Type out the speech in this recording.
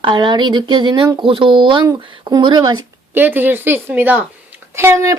알알이 느껴지는 고소한 국물을 맛있게 드실 수 있습니다. 태양을.